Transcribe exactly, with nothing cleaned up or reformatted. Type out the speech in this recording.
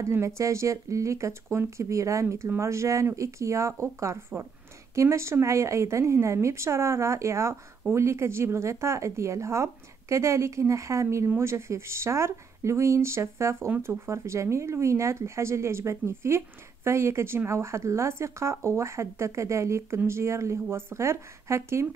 المتاجر اللي كتكون كبيرة مثل مرجان وإيكيا وكارفور. كما شفتوا معايا أيضا هنا مبشرة رائعة واللي كتجيب الغطاء ديالها. كذلك هنا حامل مجفف الشعر، لوين شفاف ومتوفر في جميع اللوينات. الحاجة اللي عجبتني فيه فهي كتجي مع واحد اللاصقه وواحد كذلك المجير اللي هو صغير هكا.